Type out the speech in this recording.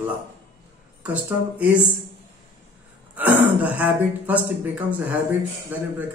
Law. Custom is the habit. First it becomes a habit, then it becomes